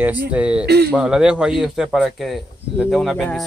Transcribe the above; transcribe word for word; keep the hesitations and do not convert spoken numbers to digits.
Este, bueno, la dejo ahí usted para que le dé una bendición.